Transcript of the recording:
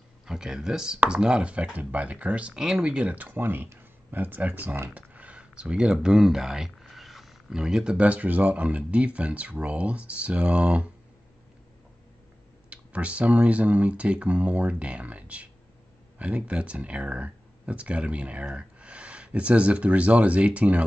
Okay, this is not affected by the curse, and we get a 20. That's excellent. So we get a boon die, and we get the best result on the defense roll. So for some reason, we take more damage. I think that's an error. That's got to be an error. It says if the result is 18 or